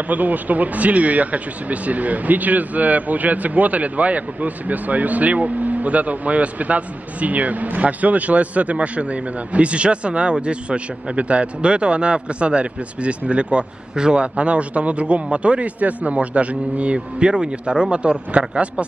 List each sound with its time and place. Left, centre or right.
0.1 s speech: right